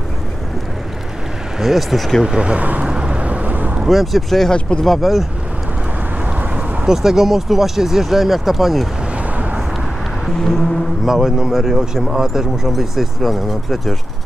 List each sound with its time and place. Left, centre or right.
1.6 s speech: centre
2.2 s speech: right
2.9 s vehicle: centre
3.8 s speech: centre
4.5 s music: centre
4.8 s speech: centre
6.9 s speech: centre
9.1 s a sound: right
10.2 s music: centre
11.1 s speech: centre